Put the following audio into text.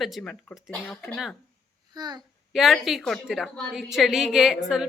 ಬಜ್ಜಿ ಮಾಡ್ಕೊಡ್ತೀನಿ, ಓಕೆನಾ? ಯಾರು ಟೀ ಕೊಡ್ತೀರಾ? ಈಗ ಚಳಿಗೆ ಸ್ವಲ್ಪ.